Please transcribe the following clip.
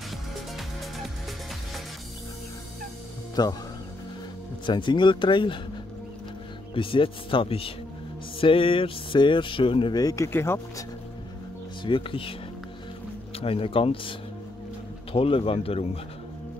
Da jetzt ein Single Trail. Bis jetzt habe ich sehr, sehr schöne Wege gehabt. Es ist wirklich eine ganz tolle Wanderung.